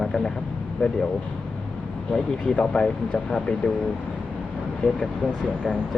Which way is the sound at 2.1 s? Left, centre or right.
Left.